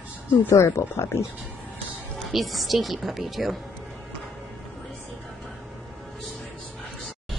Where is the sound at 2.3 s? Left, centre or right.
Centre.